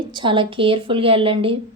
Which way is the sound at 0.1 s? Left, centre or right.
Centre.